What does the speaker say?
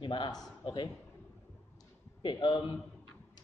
You might ask, okay? Okay.